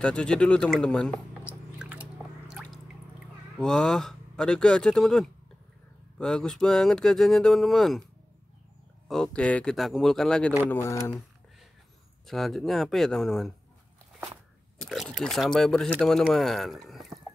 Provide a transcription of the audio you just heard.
Kita cuci dulu teman-teman. Wah, ada gajah teman-teman. Bagus banget gajahnya teman-teman. Oke, kita kumpulkan lagi teman-teman. Selanjutnya apa ya teman-teman? Kita cuci sampai bersih teman-teman.